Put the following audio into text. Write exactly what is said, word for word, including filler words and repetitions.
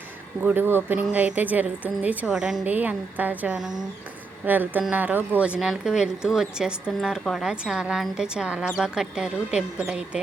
గుడి ఓపెనింగ్ అయితే జరుగుతుంది. చూడండి ఎంత జనం వెళ్తున్నారో, భోజనాలకి వెళ్తూ వచ్చేస్తున్నారు కూడా. చాలా అంటే చాలా బాగా కట్టారు టెంపుల్ అయితే.